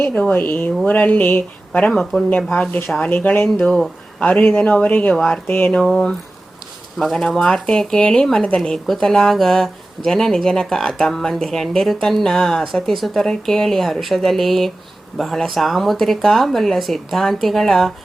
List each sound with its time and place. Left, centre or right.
0.1 s speech: centre
1.9 s speech: centre
2.5 s speech: centre
5.1 s speech: centre
5.5 s speech: left
7.0 s speech: centre